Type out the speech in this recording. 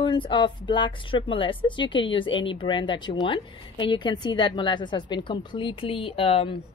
Of blackstrap molasses. You can use any brand that you want, and you can see that molasses has been completely